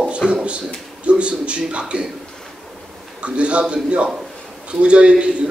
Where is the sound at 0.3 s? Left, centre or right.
Right.